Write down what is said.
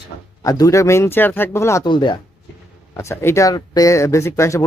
আর দুইটা main chair থাকবে হলো হাতল দেয়া। আচ্ছা, এটার বেসিক প্রাইসটা।